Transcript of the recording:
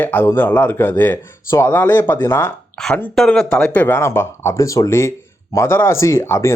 அது வந்து நல்லா இருக்காது. ஸோ அதனாலே பார்த்தீங்கன்னா ஹண்டருங்கிற தலைப்பே வேணாம்பா அப்படின்னு சொல்லி மதராசி அப்படிங்கிற.